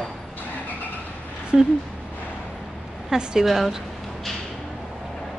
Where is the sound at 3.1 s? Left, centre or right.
Centre.